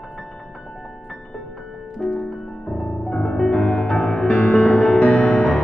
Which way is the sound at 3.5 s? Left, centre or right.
Left.